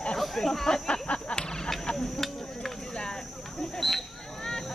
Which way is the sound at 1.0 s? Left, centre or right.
Left.